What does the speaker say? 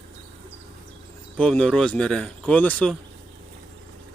Повнорозмірне колесо.